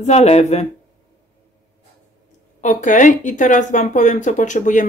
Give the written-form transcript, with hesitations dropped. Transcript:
zalewy. Ok, i teraz Wam powiem, co potrzebujemy.